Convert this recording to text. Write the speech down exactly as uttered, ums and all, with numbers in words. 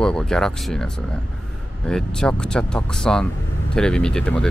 ごい、これギャラクシーのですよね。めちゃくちゃたくさんテレビ見てても出